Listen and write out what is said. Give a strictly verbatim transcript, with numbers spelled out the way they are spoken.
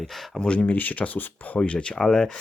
A może nie mieliście czasu spojrzeć, ale.